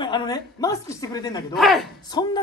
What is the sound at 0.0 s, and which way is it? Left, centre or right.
Speech, centre.